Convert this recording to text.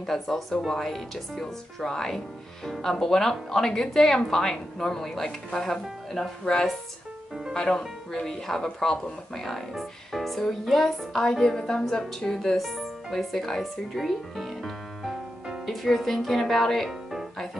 That's also why it just feels dry. But when I'm on a good day, I'm fine normally. Like if I have enough rest, I don't really have a problem with my eyes. So yes, I give a thumbs up to this LASIK eye surgery, and if you're thinking about it, I think